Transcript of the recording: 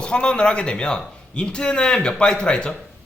선언을 하게 되면 int는 몇 바이트라 했죠?